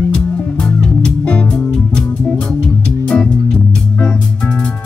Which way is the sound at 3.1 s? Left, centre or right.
Centre.